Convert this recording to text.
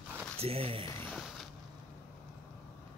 Damn.